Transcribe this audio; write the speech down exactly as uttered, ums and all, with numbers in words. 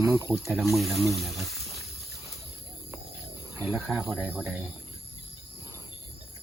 มังคุดแต่ละมือละมือแล้วก็ ให้ราคาเท่าใดเท่าใด